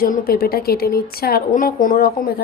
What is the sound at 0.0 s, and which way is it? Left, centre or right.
A woman's voice, left.